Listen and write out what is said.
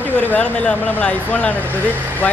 ഒരു വേറെ ഒന്നല്ല, നമ്മൾ ഐഫോണിലാണ് എടുത്തത്.